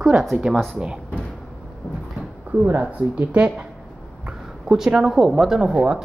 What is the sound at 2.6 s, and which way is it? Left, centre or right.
Speech, right.